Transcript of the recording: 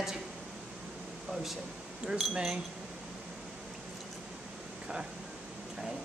Magic potion. There's me. Okay. Okay.